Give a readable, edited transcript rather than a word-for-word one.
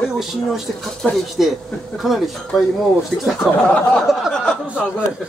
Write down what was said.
れを信用して買ったりして、かなり失敗もしてきたと。